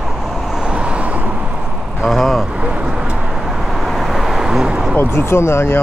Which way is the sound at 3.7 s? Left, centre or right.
Centre.